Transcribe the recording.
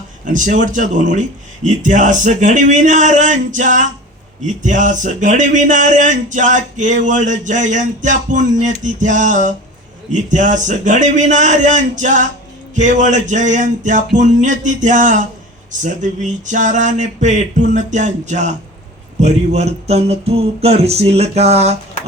आणि शेवटच्या दोन ओळी, इतिहास घडविणाऱ्यांच्या, इतिहास घडविणाऱ्यांच्या केवळ जयंत्या पुण्यतिथ्या, इतिहास घडविणाऱ्यांच्या केवळ जयंत्या पुण्यतिथ्या, सद्विचाराने पेटून त्यांच्या परिवर्तन तू करशील का?